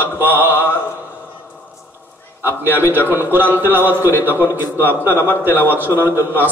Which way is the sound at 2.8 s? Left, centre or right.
Right.